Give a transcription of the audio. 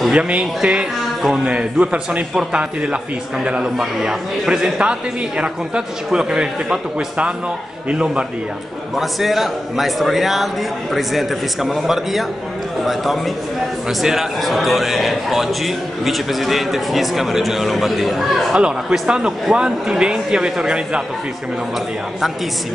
Ovviamente con due persone importanti della Fiscam della Lombardia. Presentatevi e raccontateci quello che avete fatto quest'anno in Lombardia. Buonasera, Maestro Rinaldi, presidente Fiscam Lombardia. Vai Tommy. Buonasera, istruttore Poggi, vicepresidente Fiscam Regione Lombardia. Allora, quest'anno quanti eventi avete organizzato Fiscam in Lombardia? Tantissimi.